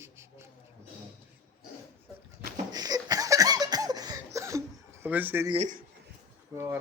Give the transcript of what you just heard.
അപ്പൊ ശരി.